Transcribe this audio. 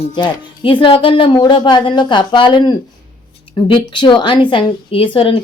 ఈ శ్లోకంలో మూడో పాదంలో కపాలను భిక్షు అని ఈశ్వరుని.